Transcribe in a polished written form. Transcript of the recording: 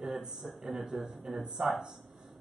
in its size.